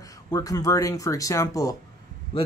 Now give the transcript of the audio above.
We're converting, for example, let's